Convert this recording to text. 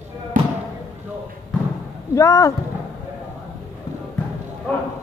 Ya.